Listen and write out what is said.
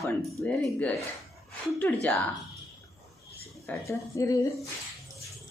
Very good. சுட்டுடுச்சா? காட்டு, இரு இரு.